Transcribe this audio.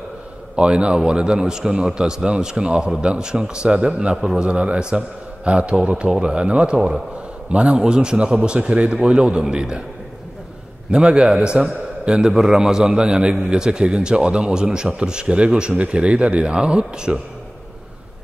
Oyni avvalidan 3 kun, o'rtasidan 3 kun, oxiridan 3 kun qilsa deb nafl ro'zalar aytsam, ha to'g'ri, to'g'ri, ha nima to'g'ri? Men ham o'zim shunaqa bo'lsa kerak deb o'ylovdim deydi. Nimaga desam, endi bir Ramazondan yanagigacha kelguncha odam o'zini ushlab turishi kerak, shunga kerakda deydi. Ha, xuddi shu.